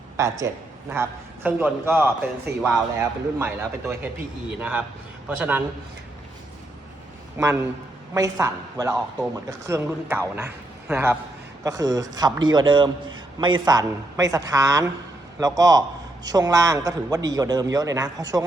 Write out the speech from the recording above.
87 นะครับ เครื่องยนต์ก็เป็น 4 วาล์วแล้ว เป็นรุ่นใหม่แล้ว เป็นตัว HPE นะครับ เพราะฉะนั้น มันไม่สั่นเวลาออกตัวเหมือนกับเครื่องรุ่นเก่านะครับ ก็คือขับดีกว่าเดิม ไม่สั่น ไม่สะท้าน แล้วก็ช่วงล่างก็ถือว่าดีกว่าเดิมเยอะเลยนะ เพราะช่วง